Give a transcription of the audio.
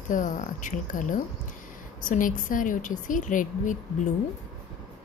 The actual colour. So next saree వచ్చేసి red with blue.